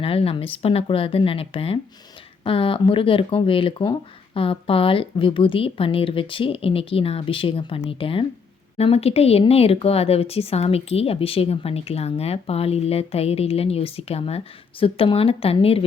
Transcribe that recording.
அதனால் நான் மிஸ் பண்ணக்கூடாதுன்னு நினைப்பேன். முருகருக்கும் வேலுக்கும் பால், விபூதி, பன்னீர் வச்சு இன்றைக்கி நான் அபிஷேகம் பண்ணிட்டேன். நம்மக்கிட்ட என்ன இருக்கோ அதை வச்சு சாமிக்கு அபிஷேகம் பண்ணிக்கலாங்க. பால் இல்லை, தயிர் இல்லைன்னு யோசிக்காமல் சுத்தமான தண்ணீர்.